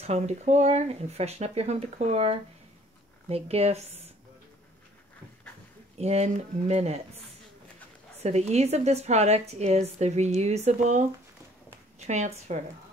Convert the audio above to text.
Home decor and freshen up your home decor, make gifts in minutes. So the ease of this product is the reusable transfer.